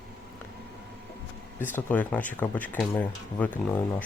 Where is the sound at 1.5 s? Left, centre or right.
Centre.